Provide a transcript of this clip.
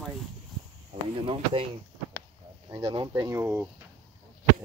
Mas ela ainda não tem o.